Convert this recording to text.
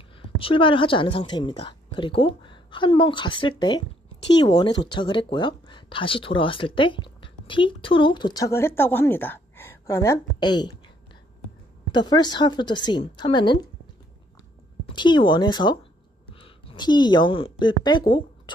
출발을 하지 않은 상태입니다. 그리고 한 번 갔을 때 T1에 도착을 했고요. 다시 돌아왔을 때 T2로 도착을 했다고 합니다. 그러면 A, the first half of the scene 하면은 T1에서 T0을 빼고.